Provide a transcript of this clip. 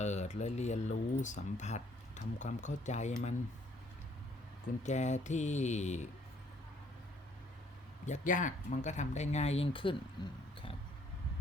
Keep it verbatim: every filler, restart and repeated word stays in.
ปิดและเรียนรู้สัมผัสทำความเข้าใจมัน กุญแจที่ ยากๆ มันก็ทำได้ง่ายยิ่งขึ้นครับ